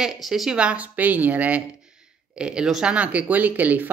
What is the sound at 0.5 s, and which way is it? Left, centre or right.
A woman's voice, right.